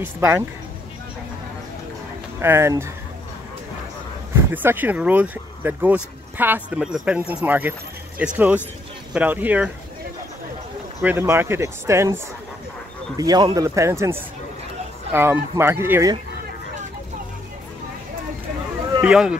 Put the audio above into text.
East Bank, and the section of the road that goes past the Penitence Market is closed, but out here where the market extends beyond the Penitence market area, beyond the